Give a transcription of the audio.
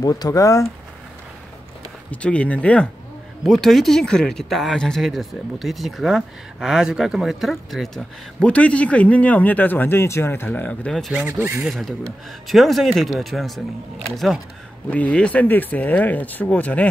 모터가 이쪽에 있는데요. 모터 히트싱크를 이렇게 딱 장착해 드렸어요. 모터 히트싱크가 아주 깔끔하게 트럭 들어있죠. 모터 히트싱크가 있느냐 없느냐에 따라서 완전히 주행하는 게 달라요. 그 다음에 조향도 굉장히 잘 되고요. 조향성이 되게 좋아요. 조향성이. 그래서 우리 샌드엑셀 출고 전에.